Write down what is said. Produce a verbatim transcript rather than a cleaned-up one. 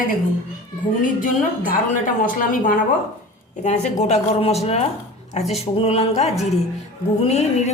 দেখুন, ঘুগনির জন্য দারুণ একটা মশলা আমি বানাবো। এখানে আছে গোটা গরম মশলা, আর আছে শুকনো লঙ্কা, জিরে। ঘুগনি।